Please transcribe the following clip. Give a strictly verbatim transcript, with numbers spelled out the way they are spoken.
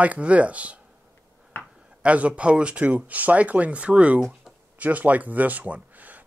Like this, as opposed to cycling through just like this one.